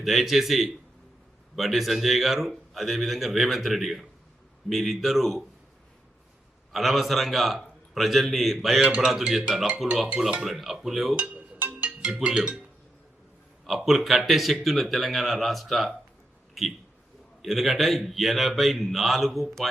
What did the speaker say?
దయచేసి బండి సంజయ్ గారు, అదేవిధంగా రేవంత్ రెడ్డి గారు, మీరిద్దరూ అనవసరంగా ప్రజల్ని భయభ్రాంతులు చేస్తారు. అప్పులు అప్పులు అప్పులని. అప్పులు లేవు, జిప్పులు లేవు. అప్పులు కట్టే శక్తి ఉన్నది తెలంగాణ రాష్ట్రానికి. ఎందుకంటే 84.